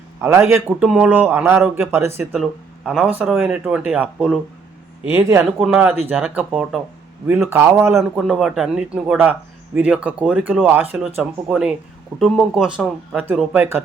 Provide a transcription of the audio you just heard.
అలాగే కుటుంబంలో అనారోగ్య పరిస్థితులు, అనవసరమైనటువంటి అప్పులు, ఏది అనుకున్నా అది జరగకపోవటం, వీళ్ళు కావాలనుకున్న వాటి అన్నిటిని కూడా వీరి యొక్క కోరికలు ఆశలు చంపుకొని కుటుంబం కోసం ప్రతి రూపాయి ఖర్చు.